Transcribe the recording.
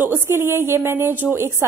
तो उसके लिए ये मैंने जो एक